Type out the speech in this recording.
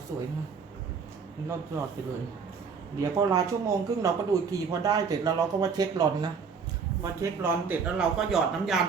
สวยนะ เราหยอดไปเลย เดี๋ยวพอลาชั่วโมงครึ่งเราก็ดูอีกทีพอได้เสร็จแล้วเราก็ว่าเช็คลอนนะ พอเช็คลอนเสร็จแล้วเราก็หยอดน้ำยา